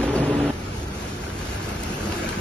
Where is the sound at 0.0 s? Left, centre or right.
Left.